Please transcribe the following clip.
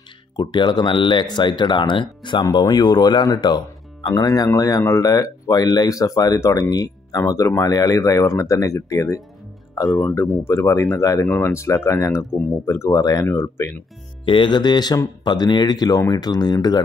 കുട്ടികളൊക്കെ നല്ല എക്സൈറ്റഡ് ആണ്. സംഭവം യൂറോയിലാണ് കേട്ടോ. അങ്ങനെ ഞങ്ങൾ ഞങ്ങളുടെ wild life safari തുടങ്ങി. നമുക്കൊരു മലയാളി ഡ്രൈവറിനെ തന്നെ കിട്ടിയത്. അതുകൊണ്ട് മൂപ്പര് പറയുന്ന കാര്യങ്ങൾ മനസ്സിലാക്കാൻ ഞങ്ങൾക്കും മൂപ്പർക്ക് പറയാനും എളുപ്പേനു. ഏകദേശം 17 കിലോമീറ്റർ നീണ്ടു.